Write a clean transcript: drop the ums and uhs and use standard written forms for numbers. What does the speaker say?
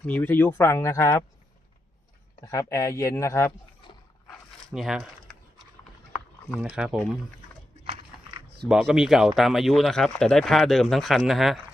มีวิทยุฟังนะครับ นะครับแอร์เย็นนะครับ นี่ฮะ นี่นะครับผม เบาะก็มีเก่าตามอายุนะครับ แต่ได้ผ้าเดิมทั้งคันนะฮะ